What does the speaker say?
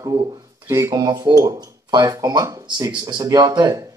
2, 3, 4, 5, 6 ऐसे दिया होता है।